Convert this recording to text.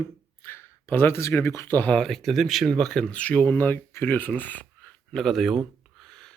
Pazartesi günü bir kutu daha ekledim. Şimdi bakın şu yoğunluğu görüyorsunuz. Ne kadar yoğun.